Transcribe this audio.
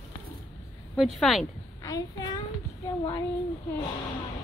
What'd you find? I found the watering can.